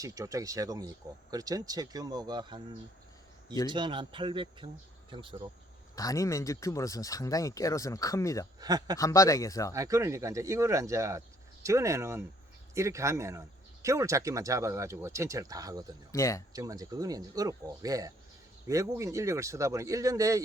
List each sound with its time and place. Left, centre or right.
0.0 s speech: centre
3.7 s speech: right
6.0 s speech: centre
8.6 s speech: centre
9.0 s speech: centre
9.7 s speech: centre
16.1 s speech: centre
16.5 s speech: centre